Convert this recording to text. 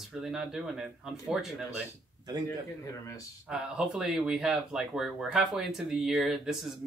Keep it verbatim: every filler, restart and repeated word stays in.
It's really not doing it, unfortunately. I think they're getting hit or miss. Uh, hopefully we have, like, we're, we're halfway into the year. This is